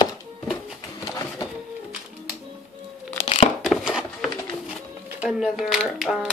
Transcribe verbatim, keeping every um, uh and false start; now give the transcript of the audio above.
Another um,